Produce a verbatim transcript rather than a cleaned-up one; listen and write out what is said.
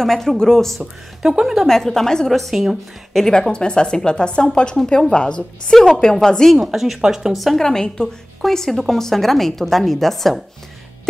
Endométrio grosso. Então, quando o endométrio está mais grossinho, ele vai começar essa implantação, pode romper um vaso. Se romper um vasinho, a gente pode ter um sangramento, conhecido como sangramento da nidação.